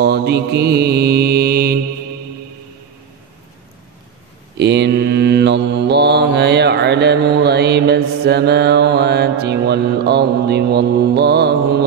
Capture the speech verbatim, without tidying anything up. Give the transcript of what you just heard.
الصادقين. إن الله يعلم غيب السماوات والأرض والله.